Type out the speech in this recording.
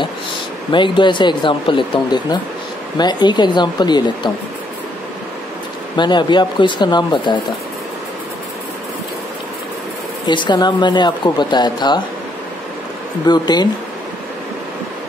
मैं एक दो ऐसे एग्जाम्पल लेता हूँ, देखना। मैं एक एग्जाम्पल ये लेता हूँ, मैंने अभी आपको इसका नाम बताया था, इसका नाम मैंने आपको बताया था ब्यूटेन।